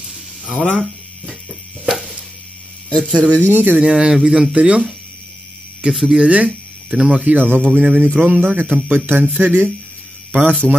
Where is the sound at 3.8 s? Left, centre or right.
Centre.